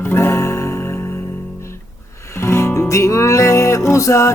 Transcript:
Ver. Dinle uzak.